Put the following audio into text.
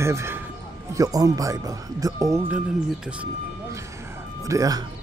Have your own Bible, the Old and the New Testament. They are.